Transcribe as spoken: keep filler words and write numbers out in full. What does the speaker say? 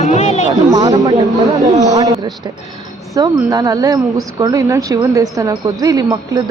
ಅದು ಮಾರಮ್ಮ ಟೆಂಪಲ್, ಅಲ್ಲಿ ಮಾಡಿದ್ರಷ್ಟೇ. ಸೊ ನಾನು ಅಲ್ಲೇ ಮುಗಿಸ್ಕೊಂಡು ಇನ್ನೊಂದು ಶಿವನ ದೇವಸ್ಥಾನಕ್ಕೆ ಹೋದ್ವಿ. ಇಲ್ಲಿ ಮಕ್ಳದ್ದು.